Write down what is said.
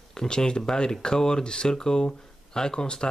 You can change the battery color, the circle, icon style.